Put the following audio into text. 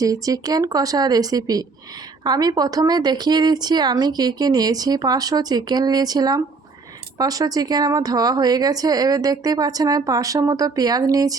Chicken কষা recipe. আমি প্রথমে দেখিয়ে দিচ্ছি আমি কী কী নিয়েছি। 500 চিকেন নিয়েছিলাম। 500 চিকেন আমার ধোয়া হয়ে গেছে। এবার দেখতেই পাচ্ছেন আমি 500 মতো পেঁয়াজ নিয়েছি।